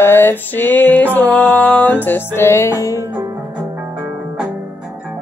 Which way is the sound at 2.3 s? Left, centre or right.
Left.